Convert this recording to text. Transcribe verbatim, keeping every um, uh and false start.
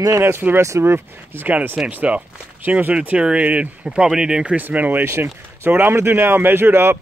And then as for the rest of the roof, just kind of the same stuff. Shingles are deteriorated. We'll probably need to increase the ventilation. So what I'm gonna do now, measure it up.